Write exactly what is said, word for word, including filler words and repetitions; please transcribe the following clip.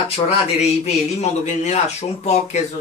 Faccio radere i peli in modo che ne lascio un po' che